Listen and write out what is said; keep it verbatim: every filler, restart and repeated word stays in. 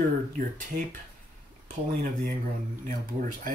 Your, your tape pulling of the ingrown nail borders, I